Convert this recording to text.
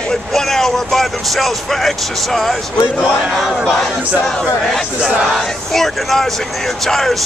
With 1 hour by themselves for exercise. With 1 hour by themselves for exercise. Organizing the entire